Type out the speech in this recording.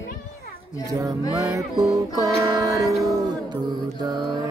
जब मैं पुकारूं तो।